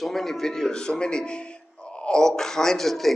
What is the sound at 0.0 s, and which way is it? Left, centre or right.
A man's voice, centre.